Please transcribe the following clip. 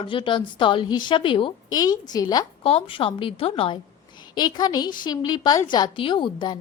পর্যটন স্থল হিসাবেও এই জেলা কম সমৃদ্ধ নয়। এখানেই সিমলিপাল জাতীয় উদ্যান।